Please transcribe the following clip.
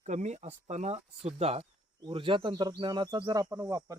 कमी असताना सुद्धा ऊर्जा तंत्रज्ञानाचा जर आपण वापर